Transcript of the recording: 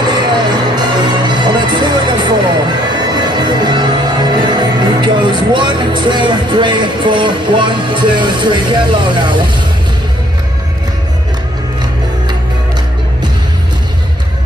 On a 2 and a 4. It goes 1, 2, 3, 4, 1, 2, 3. Get low now.